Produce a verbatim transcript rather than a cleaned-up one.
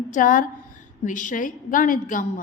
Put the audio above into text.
ચાર, વિષય ગણિત ગમ્મત.